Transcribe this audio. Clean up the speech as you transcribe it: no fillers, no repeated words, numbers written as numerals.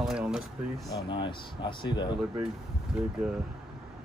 On this piece. Oh, nice. I see that. Really big.